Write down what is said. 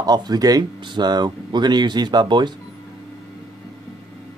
Off the game, so we're going to use these bad boys.